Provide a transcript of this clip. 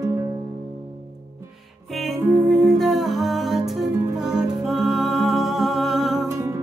In de harten wat warm.